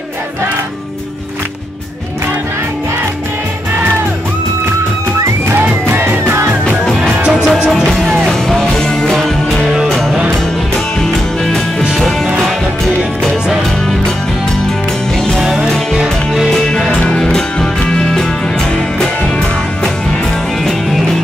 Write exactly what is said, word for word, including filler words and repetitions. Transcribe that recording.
És fognád a két kezem, én nem engedném el.